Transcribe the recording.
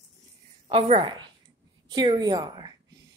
All right, here we are.